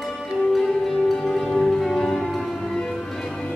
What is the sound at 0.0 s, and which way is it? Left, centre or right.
Music, centre.